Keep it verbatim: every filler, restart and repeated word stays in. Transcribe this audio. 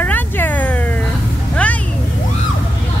Roger! Ay!